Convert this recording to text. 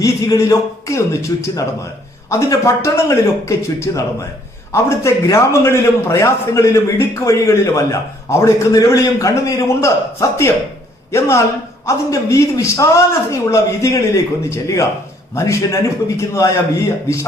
വീഥികളിലൊക്കെ ഒന്ന് ചുറ്റി നടന്ന്, അതിന്റെ പട്ടണങ്ങളിലൊക്കെ ചുറ്റി നടന്ന്, അവിടുത്തെ ഗ്രാമങ്ങളിലും പ്രയാസങ്ങളിലും ഇടുക്ക് വഴികളിലുമല്ല, അവിടെയൊക്കെ നിലവിളിയും കണ്ണുനീരുമുണ്ട് സത്യം. എന്നാൽ അതിന്റെ വിശാലതയുള്ള വീഥികളിലേക്കൊന്ന് ചെല്ലുക. മനുഷ്യൻ അനുഭവിക്കുന്നതായ